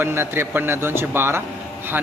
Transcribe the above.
53 212 हा.